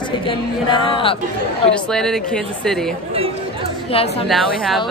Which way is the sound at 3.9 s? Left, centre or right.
Left.